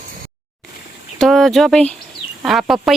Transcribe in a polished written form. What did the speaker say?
તો જો ભાઈ, આ પપૈયા.